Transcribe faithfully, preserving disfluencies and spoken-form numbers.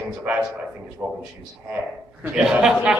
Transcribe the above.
Things about it, I think, is Robin Shou's hair. Yeah.